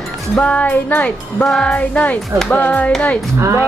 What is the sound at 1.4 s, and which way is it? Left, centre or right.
Music, centre.